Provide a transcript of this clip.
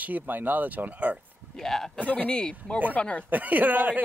Achieve my knowledge on earth. Yeah, that's what we need. More work on earth. You know?